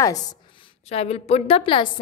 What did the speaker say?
So I will put the plus.